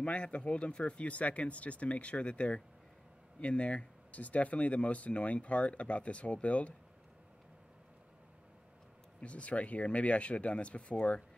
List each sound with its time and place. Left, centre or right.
0.0 s speech: left
9.2 s speech: left